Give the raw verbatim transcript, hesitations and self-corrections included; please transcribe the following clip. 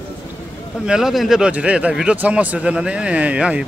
다 멜라도 인데 도지레 다 비디오 창마 쓰더나네 야.